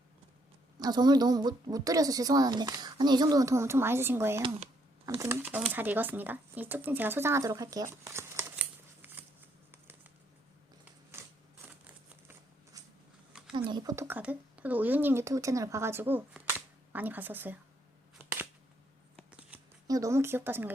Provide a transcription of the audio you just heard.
아, 점을 너무 못 드려서 죄송하는데, 아니, 이 정도면 돈 엄청 많이 주신 거예요. 아무튼 너무 잘 읽었습니다. 이 쪽지는 제가 소장하도록 할게요. 난 여기 포토카드. 저도 우유님 유튜브 채널을 봐가지고 많이 봤었어요. 이거 너무 귀엽다 생각했어요.